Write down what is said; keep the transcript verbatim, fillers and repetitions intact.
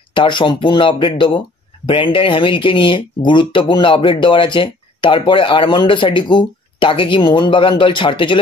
তার সম্পূর্ণ আপডেট দেবো। ব্র্যান্ডন হ্যামিলকে নিয়ে গুরুত্বপূর্ণ আপডেট দেওয়ার আছে। তারপরে আরমান্ডো সাডিকু, তাকে কি মোহনবাগান দল ছাড়তে চলে?